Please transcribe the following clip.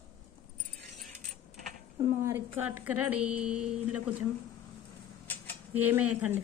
అమ్మవారికి కాటుక రెడీ. ఇంట్లో కొంచెం ఏమేయకండి.